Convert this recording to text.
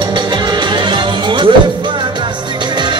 Όμως δεν φανταστήκε.